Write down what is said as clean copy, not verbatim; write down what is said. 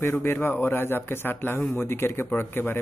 भेरू बेरवा और आज आपके साथ लाया हूँ मोदी केयर के प्रोडक्ट के बारे।